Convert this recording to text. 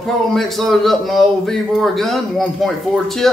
Pearl mix loaded up my old Vevor gun, 1.4 tip.